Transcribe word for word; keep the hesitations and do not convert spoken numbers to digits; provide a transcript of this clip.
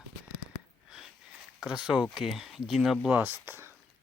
Кросовки Dynablast.